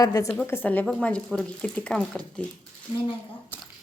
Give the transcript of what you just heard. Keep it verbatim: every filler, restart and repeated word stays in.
आराध्याचं बघ कसं चाललंय बघ, माझी पोरगी किती काम करते. मी नाही का?